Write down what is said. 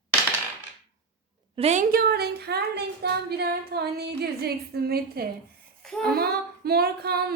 Rengarenk, her renkten birer tane yedireceksin Mete. Ama mor kalmasın.